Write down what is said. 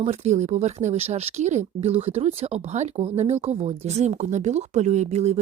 Омертвілий поверхневий шар шкіри білухи труться об гальку на мілководді. Взимку на білух полює білий.